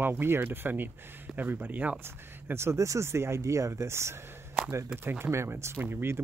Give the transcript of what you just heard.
While we are defending everybody else. And so this is the idea of this, the Ten Commandments. When you read them.